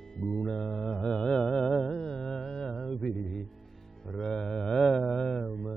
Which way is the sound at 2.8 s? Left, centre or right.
Centre.